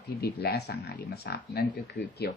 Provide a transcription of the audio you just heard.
ที่ดินและอสังหาริมทรัพย์ นั่นก็คือเกี่ยว